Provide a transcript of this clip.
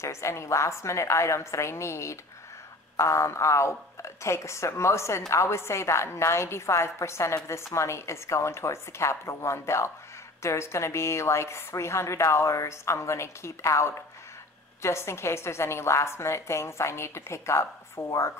There's any last minute items that I need, I'll take I would say about 95% of this money is going towards the Capital One bill. There's going to be like $300 I'm going to keep out just in case there's any last minute things I need to pick up for.